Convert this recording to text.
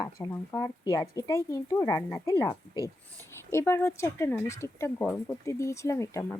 কাঁচা লঙ্কা আর পেঁয়াজ, এটাই কিন্তু রান্নাতে লাগবে। এবার হচ্ছে একটা ননস্টিকটা গরম করতে দিয়েছিলাম, এটা আমার।